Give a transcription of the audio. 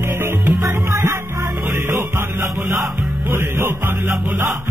ওরে ও পাগলা ভোলা, ওরে ও পাগলা ভোলা।